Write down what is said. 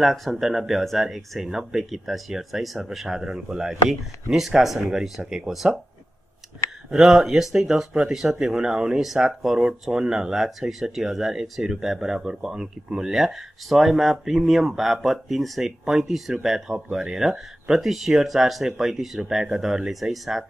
3,97,190 किता सेयर चाहिँ सर्वसाधारणको लागि निष्कासन गरिसकेको छ। र यस्तै 10%ले हुन आउने 7,54,66,100 रुपियाँ बराबरको अङ्कित मूल्य 100मा प्रिमियम बापत 335 रुपियाँ थप गरेर प्रति सेयर 435 रुपियाँका दरले चाहिँ 7।